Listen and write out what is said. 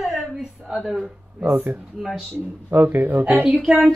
With other machine. Okay. You can.